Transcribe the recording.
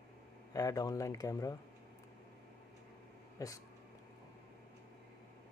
Add online camera.